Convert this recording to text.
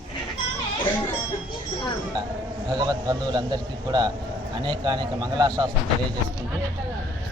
భగవద్ బంధువులందరికీ కూడా అనేక అనేక మంగళాశాసనం తెలియజేసుకుంటూ.